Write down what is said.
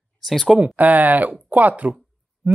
Senso comum. 4.